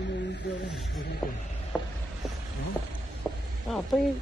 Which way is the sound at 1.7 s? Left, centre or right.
Centre.